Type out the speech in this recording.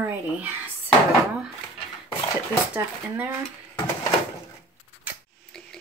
Alrighty, so put this stuff in there.